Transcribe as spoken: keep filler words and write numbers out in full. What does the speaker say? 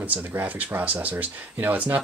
Of the graphics processors. You know, it's not